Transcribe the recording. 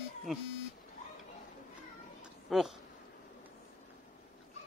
Oh.